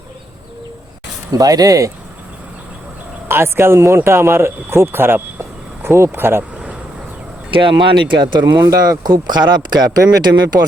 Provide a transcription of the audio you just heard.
বাইরে আজকাল মনটা আমার খুব খারাপ, খুব খারাপ। কে মানিকা, তোর মনটা খুব খারাপ কে? প্রেমে টেমে।